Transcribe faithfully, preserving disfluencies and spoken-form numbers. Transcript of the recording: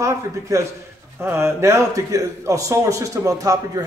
Popular because uh, now to get a solar system on top of your